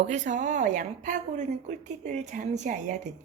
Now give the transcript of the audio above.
여기서 양파 고르는 꿀팁을 잠시 알려드릴게요.